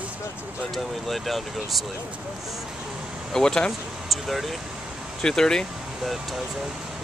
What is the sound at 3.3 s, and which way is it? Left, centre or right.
Speech, centre.